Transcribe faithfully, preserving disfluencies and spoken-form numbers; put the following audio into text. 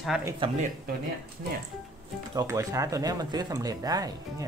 ชาร์จไอ้สำเร็จตัวเนี้ยเนี่ย ตัวหัวชาร์จตัวเนี้ยมันซื้อสำเร็จได้เนี่ย